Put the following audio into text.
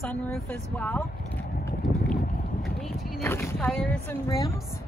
Sunroof as well. 18-inch tires and rims.